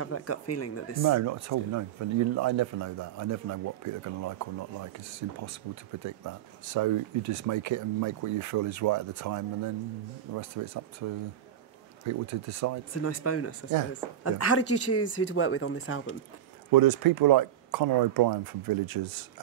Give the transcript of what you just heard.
Have that gut feeling that this... No, not at all, no. But I never know that. I never know what people are going to like or not like. It's impossible to predict that. So you just make it and make what you feel is right at the time, and then the rest of it's up to people to decide. It's a nice bonus, I suppose. Yeah. How did you choose who to work with on this album? Well, there's people like Conor O'Brien from Villagers.